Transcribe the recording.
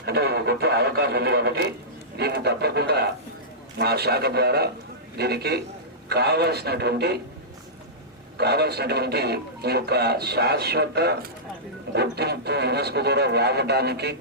అంటే ఒక గొప్ప అవకాశం ఉంది కాబట్టి దీన్ని తప్పకుండా మా శాఖ ద్వారా దీనికి కావాల్సినటువంటి ఈ యొక్క శాశ్వత గుర్తింపు యునెస్కో ద్వారా రావడానికి.